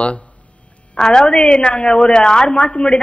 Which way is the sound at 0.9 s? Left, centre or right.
Centre.